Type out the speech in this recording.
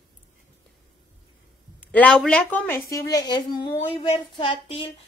La oblea comestible es muy versátil.